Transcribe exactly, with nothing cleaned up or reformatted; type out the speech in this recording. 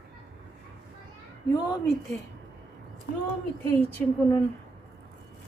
요 밑에, 요 밑에 이 친구는.